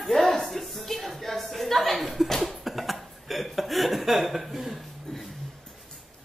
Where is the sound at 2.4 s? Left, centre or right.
Centre.